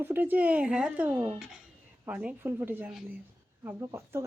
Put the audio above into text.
ফুটেছে, হ্যাঁ তো অনেক ফুল ফুটেছে আমাদের। অভ্র কত।